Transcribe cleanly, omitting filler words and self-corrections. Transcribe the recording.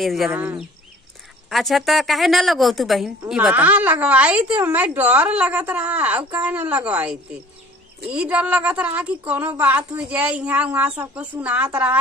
ज्यादा मिली। अच्छा, तो काहे ना लगो तू बहन, ई बता। ना लगवाई थे, हमें डर लगत रहा। अब काहे ना लगवाई थी? ई डर लगत रहा कि कोनो बात हो जाए, यहाँ वहाँ सबको सुनात रहा।